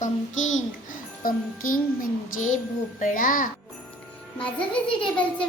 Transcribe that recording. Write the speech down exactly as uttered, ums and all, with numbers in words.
Pumpkin. Pumpkin म्हणजे भोपळा. माझं व्हेजिटेबलचं.